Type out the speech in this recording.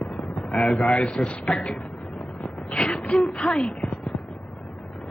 As I suspected. Captain Pike.